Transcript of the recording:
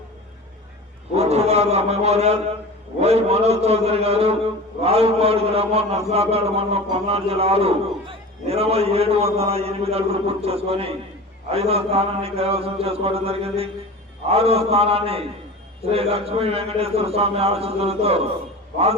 బుచ్చిగారుల memorial why Manoj Chowdary గారు, రావిపాడు గ్రామం, నర్సరావుపేట మండలం, పల్నాడు జిల్లా 2708 అడుగులు పూర్తి చేసుకొని ఐదో స్థానాన్ని కైవసం చేసుకోవడం జరిగింది. ఆరో స్థానాన్ని శ్రీ లక్ష్మీ వెంకటేశ్వర స్వామి ఆశీస్సులతో.